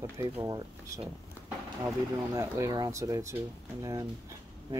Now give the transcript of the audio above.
The paperwork. So I'll be doing that later on today too. And then